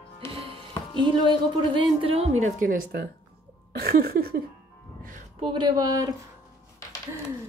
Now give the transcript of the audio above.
Y luego por dentro, mirad quién está. Pobre Barb.